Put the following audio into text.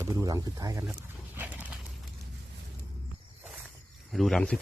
ไปดูหลังสุดท้ายกันครับ มาดูหลังสุด